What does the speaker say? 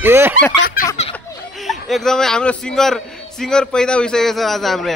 ए एकदमै हाम्रो सिङ्गर पैदा भइसकेको छ आज हाम्रो।